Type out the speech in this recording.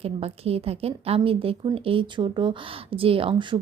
বা খেয়ে থাকেন। আমি দেখুন এই ছোট যে অংশ।